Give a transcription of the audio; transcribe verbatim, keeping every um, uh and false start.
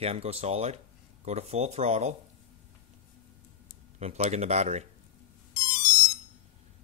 M go solid. Go to full throttle and plug in the battery.